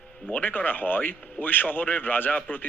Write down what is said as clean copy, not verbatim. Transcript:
মনে করা হয় ওই শহরের রাজা প্রতি।